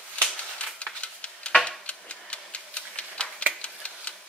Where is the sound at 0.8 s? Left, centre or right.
Left.